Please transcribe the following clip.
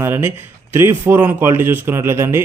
341 quality చూసుకున్నట్లయితే అండి.